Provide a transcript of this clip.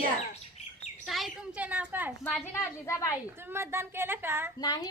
ताई, तुमचे नाव काय? माझे नाव जिजाबाई. तुम्ही मतदान केलं का? नाही.